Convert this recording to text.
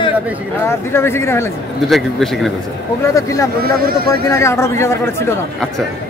আর দুইটা বেশি কিনে ফেলেছি। দুটা বেশি কিনে ফেলছে। ওগুলো তো কিনলাম, ওগুলা করে তো কয়েকদিন আগে 18-20 হাজার করে ছিল না। আচ্ছা।